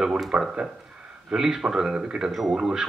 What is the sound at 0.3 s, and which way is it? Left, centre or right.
Speech, right.